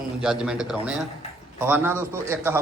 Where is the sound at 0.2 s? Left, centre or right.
Centre.